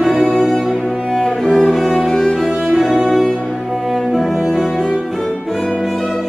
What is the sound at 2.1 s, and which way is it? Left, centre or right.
Music, centre.